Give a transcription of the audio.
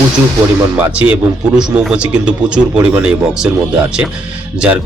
প্রচুর পরিমাণ মাছি এবং পুরুষ মৌমাছি কিন্তু প্রচুর পরিমাণে এই বক্সের মধ্যে আছে, যার